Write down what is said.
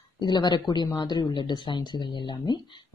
இதில் வரக்கூடிய மாதிரி உள்ள டிசைன்ஸுகள் எல்லாமே.